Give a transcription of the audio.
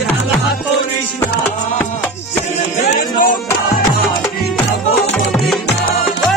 হেলা করিস না, ছেড়ে দে নৌকা আমি যাবো মদিনা।